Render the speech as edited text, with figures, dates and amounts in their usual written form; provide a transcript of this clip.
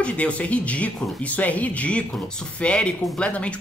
De Deus, isso é ridículo. Isso é ridículo. Isso fere completamente.